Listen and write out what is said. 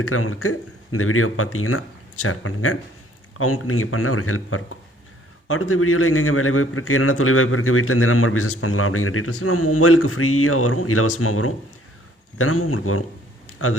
இருக்கிறவங்களுக்கு இந்த வீடியோ பார்த்தீங்கன்னா ஷேர் பண்ணுங்கள். அவங்களுக்கு நீங்கள் பண்ண ஒரு ஹெல்ப்பாக இருக்கும். அடுத்த வீடியோவில் எங்கெங்கே வேலை வாய்ப்பு இருக்குது, என்னென்ன தொழில் வாய்ப்பு இருக்குது, வீட்டில் இருந்து என்ன மாதிரி பிஸ்னஸ் பண்ணலாம் அப்படிங்கிற டீட்டெயில்ஸ் நம்ம மொபைலுக்கு ஃப்ரீயாக வரும், இலவசமாக வரும், தினமும் உங்களுக்கு வரும். அது.